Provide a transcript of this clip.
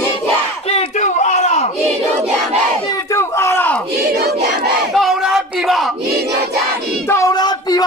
ပြည်သူအာဏာ ပြည်သူပြန်မယ် ပြည်သူအာဏာ ပြည်သူပြန်မယ် တောင်တန်းပြည်မ ညီညွတ်ကြမည် တောင်တန်းပြည်မ။